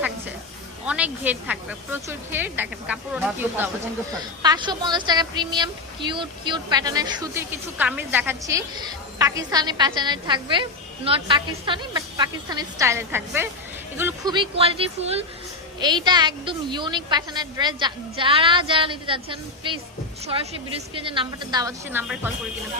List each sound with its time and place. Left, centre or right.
0.9 s a woman's voice: centre
20.9 s a woman's voice: centre